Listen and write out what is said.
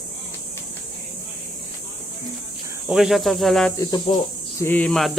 Okay, shout out sa lahat. Ito po si Madam.